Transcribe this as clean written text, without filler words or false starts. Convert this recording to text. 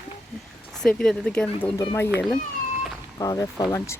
Sevgi de dedi gelin dondurma yiyelim. Kahve falan içelim.